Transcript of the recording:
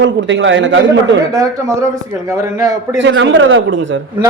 கொடுத்தீங்களா? எனக்கு அதுக்கு மட்டும் டைரக்டா மதுரை ஆஃபீஸ் கேளுங்க. அவர் என்ன எப்படி? சரி, நம்பர் ஏதாவது கொடுங்க சார்.